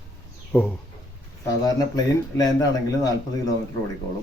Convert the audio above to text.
സാധാരണ plain land ആണെങ്കിൽ 40 kilometre ഓടിക്കോളും.